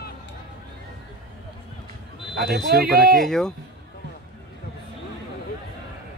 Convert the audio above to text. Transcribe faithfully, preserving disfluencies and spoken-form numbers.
Atención con aquello.